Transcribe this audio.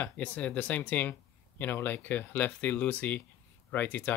It's the same thing, you know, like lefty loosey, righty tighty.